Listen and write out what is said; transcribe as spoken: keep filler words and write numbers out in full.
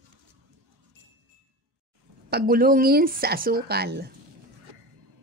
Pagulungin sa asukal.